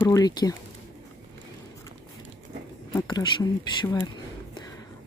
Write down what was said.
Кролики. Окрашивание пищевая.